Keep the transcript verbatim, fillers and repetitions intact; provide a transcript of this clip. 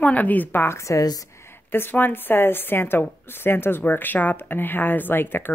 One of these boxes. This one says Santa Santa's Workshop, and it has like decorations.